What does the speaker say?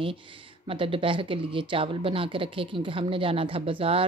मतलब दोपहर के लिए चावल बना के रखे, क्योंकि हमने जाना था बाज़ार।